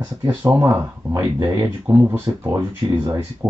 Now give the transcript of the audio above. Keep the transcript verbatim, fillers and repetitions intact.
Essa aqui é só uma, uma ideia de como você pode utilizar esse comando.